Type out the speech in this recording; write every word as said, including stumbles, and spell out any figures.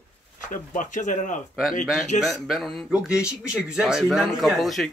İşte bakacağız Eren abi. Ben ben Bekleyeceğiz. ben ben onun Yok, değişik bir şey, güzel şeyinden Hayır, ben onun kapalı değil yani. şey.